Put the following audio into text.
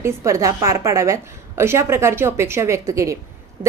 स्पर्धा पार पाडाव्यात अशा प्रकारची अपेक्षा व्यक्त केली.